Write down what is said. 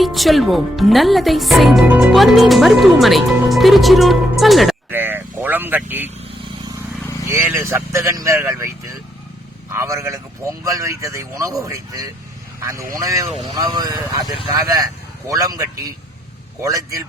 சொல்வோம், நல்லதை செய்வோம். பொன்னி மருத்துவமனை, திருச்சி ரோட், பல்லடம். குளம் கட்டி 7 சப்தகன்னியர்கள் வைத்து அவர்களுக்கு பொங்கல் வைத்ததை உணவு வைத்து அந்த உணவு அதற்காக குளம் கட்டி குளத்தில்.